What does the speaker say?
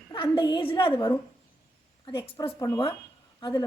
ஆனால் அந்த ஏஜில் அது வரும், அதை எக்ஸ்ப்ரெஸ் பண்ணுவாள். அதில்.